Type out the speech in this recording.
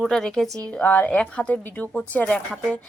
রেখেছি, আর এক হাতে ভিডিও করছি আর এক হাতে।